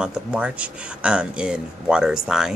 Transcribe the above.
Month of March in water signs.